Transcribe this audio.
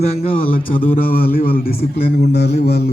విధంగా వాళ్ళకి చదువు రావాలి, వాళ్ళు డిసిప్లిన్గా ఉండాలి, వాళ్ళు.